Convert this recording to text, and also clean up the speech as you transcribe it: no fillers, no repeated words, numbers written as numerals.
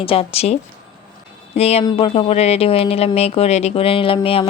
যাচ্ছি। এদিকে আমি বোরখা পরে রেডি হয়ে নিলাম, মেয়েকেও রেডি করে নিলাম। মেয়ে আমার।